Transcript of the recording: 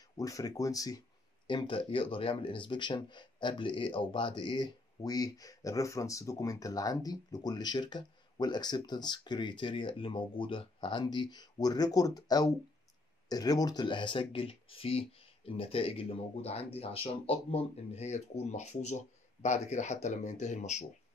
وال frequency، إمتى يقدر يعمل inspection، قبل إيه أو بعد إيه، وال reference document اللي عندي لكل شركة، وال acceptance criteria اللي موجودة عندي، وال record أو ال report اللي هسجل فيه النتائج اللي موجودة عندي عشان اضمن ان هي تكون محفوظة بعد كده حتى لما ينتهي المشروع.